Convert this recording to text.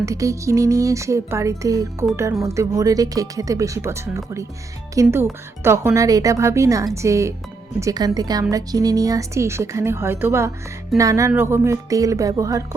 থেকেই কিনে নিয়ে এসে বাড়িতে কৌটার মধ্যে ভরে রেখে খেতে বেশি পছন্দ করি। কিন্তু তখন আর এটা ভাবি না যে যেখান থেকে আমরা কিনে নিয়ে আসছি সেখানে হয়তোবা নানান রকমের তেল ব্যবহার।